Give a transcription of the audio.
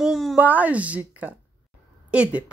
Mágica. E depois.